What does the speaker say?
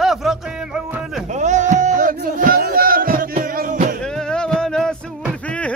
افرقي معوله وأنا سول فيه.